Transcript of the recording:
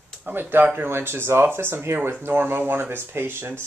I'm at Dr. Lynch's office. I'm here with Norma, one of his patients.